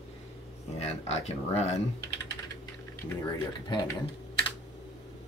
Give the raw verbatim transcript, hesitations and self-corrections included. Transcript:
And I can run G N U Radio Companion.